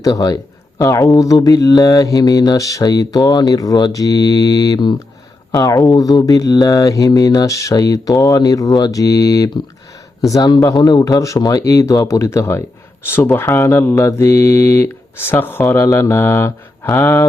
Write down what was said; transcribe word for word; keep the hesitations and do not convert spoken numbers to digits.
হয়। আউযু বিল্লাহি মিনাশ শাইতানির রাজিম, আউযু বিল্লাহি মিনাশ শাইতানির রাজিম। যানবাহনে ওঠার সময় এই দোয়া পড়িতে হয়। সুবহানাল্লাযী সাখখারা লানা।